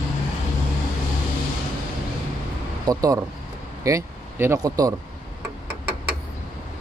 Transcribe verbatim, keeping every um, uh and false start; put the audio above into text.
Kotor. Okey, dia ada kotor.